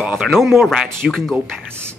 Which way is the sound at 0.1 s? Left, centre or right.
Centre.